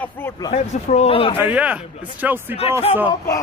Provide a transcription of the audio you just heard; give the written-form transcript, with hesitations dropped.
Pep's a fraud. And yeah, it's Chelsea Barca.